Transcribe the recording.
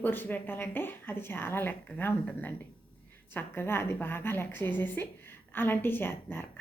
పొరిసి పెట్టాలంటే అది చాలా లెక్కగా ఉంటుందండి. చక్కగా అది బాగా లెక్క చేసేసి అలాంటివి చేస్తున్నారు.